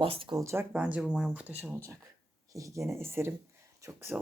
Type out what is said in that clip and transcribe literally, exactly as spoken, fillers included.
Bastik olacak. Bence bu mayo muhteşem olacak. Gene eserim çok güzel.